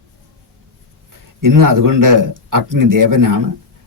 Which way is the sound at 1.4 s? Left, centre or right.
Right.